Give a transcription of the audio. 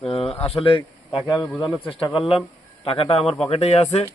আসলে তাকে আমি বোঝানোর চেষ্টা করলাম টাকাটা আমার পকেটেই আছে।